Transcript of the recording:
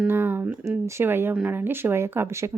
శివయ్య ఉన్నాడండి. శివయ్యకు అభిషేకం.